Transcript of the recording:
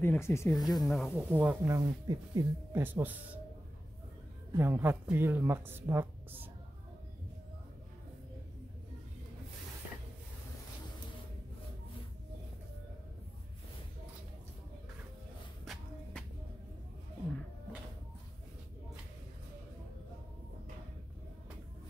Hindi nagsisil yun, nakakukuha ko ng 50 pesos. Yung Hot Wheel Matchbox.